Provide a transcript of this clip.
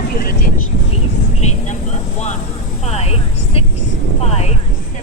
Your attention please. Train number 15657.